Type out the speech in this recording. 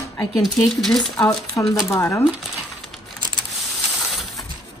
I can take this out from the bottom.